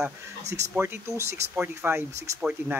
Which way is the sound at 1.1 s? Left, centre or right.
Right.